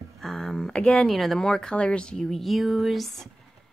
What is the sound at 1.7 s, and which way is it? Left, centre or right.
Speech, left.